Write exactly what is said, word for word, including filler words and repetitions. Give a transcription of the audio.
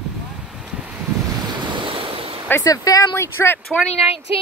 I said family trip twenty nineteen.